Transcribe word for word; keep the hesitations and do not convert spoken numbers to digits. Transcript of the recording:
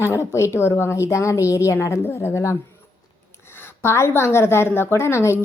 நாங்களும் போயிட்டு வருவாங்க. இதாங்க அந்த ஏரியா நடந்து வர்றதெல்லாம். பால் வாங்குறதா இருந்தால் கூட நாங்கள்.